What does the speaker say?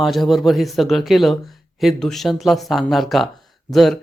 माझ्याबरोबर हे सगळं केलं हे दुष्यंतला सांगणार का? जर